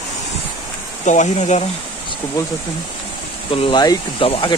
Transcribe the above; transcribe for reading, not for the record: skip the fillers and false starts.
तबाही नज़ारा इसको बोल सकते हैं। तो लाइक दबा के।